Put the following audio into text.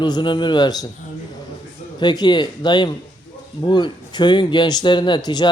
Uzun ömür versin. Peki dayım, bu köyün gençlerine ticaret